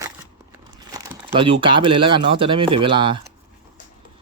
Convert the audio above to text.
เราอยู่การ์ดไปเลยแล้วกันเนาะจะได้ไม่เสียเวลา